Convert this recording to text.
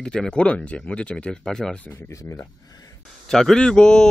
있기 때문에 그런 이제 문제점이 발생할 수 있습니다. 자, 그리고